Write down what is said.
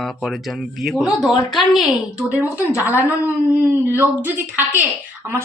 পরের জন্মে বিয়ে কোনো দরকার নেই, তোদের মতন জ্বালানোর লোক যদি থাকে আমার।